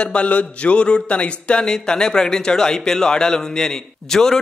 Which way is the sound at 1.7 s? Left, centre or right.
Centre.